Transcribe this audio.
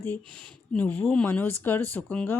నువ్వు మనోజ్ గాడు సుఖంగా.